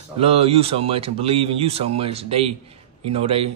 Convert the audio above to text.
love you so much and believe in you so much, they, you know, they.